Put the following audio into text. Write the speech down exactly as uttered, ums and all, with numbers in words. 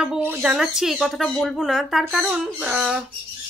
জানাচ্ছি এই কথাটা বলবো না, তার কারণ।